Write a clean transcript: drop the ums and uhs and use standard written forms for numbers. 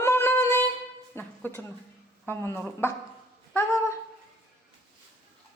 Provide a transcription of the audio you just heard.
അമ്മ ഉണ്ണ വന്നേ. കൊച്ചുണ്ണ അവൻ വന്നോളൂ. ബാ ബാ ബാ ബാ.